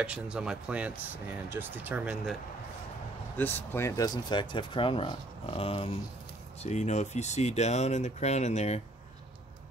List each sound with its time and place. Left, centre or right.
0.0 s speech: centre
3.3 s speech: centre; by 8.8 s left